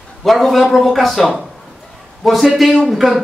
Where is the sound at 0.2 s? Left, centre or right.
Centre.